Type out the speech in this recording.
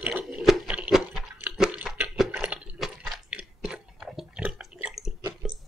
(no speech)